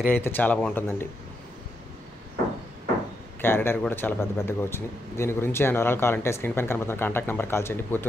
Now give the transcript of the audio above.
Area అయితే చాలా బాగుంటుందండి. క్యారిడర్ కూడా చాలా పెద్ద పెద్దగా వచ్చింది. దీని గురించి ఏమైనా వివరాలు కావాలంటే స్క్రీన్ పైన కనబడుతున్న contact number call చేయండి. పూర్తి.